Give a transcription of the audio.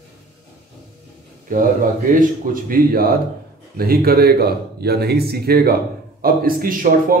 क्या राकेश कुछ भी याद नहीं करेगा या नहीं सीखेगा? अब इसकी शॉर्ट फॉर्म।